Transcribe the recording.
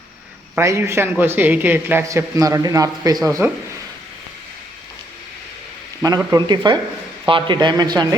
Price విషయానికి వస్తే 88 ల్యాక్స్ చెప్తున్నారండి. North face house మనకు 25-40 డైమెన్షన్ అండి.